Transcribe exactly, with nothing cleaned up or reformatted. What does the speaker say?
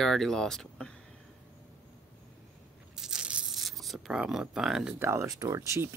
Already lost one. That's the problem with buying the dollar store cheap.